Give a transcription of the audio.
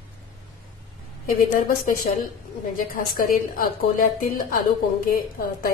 हे Vidarbha special म्हणजे खास करून अकोल्यातील आलू पोंगे.